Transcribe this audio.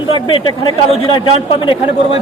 রাখবে। এটা এখানে কালো জিরার ব্র্যান্ড পাবেন, এখানে বড় ভাই।